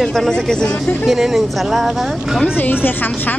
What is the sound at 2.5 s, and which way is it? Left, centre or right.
Speech, left.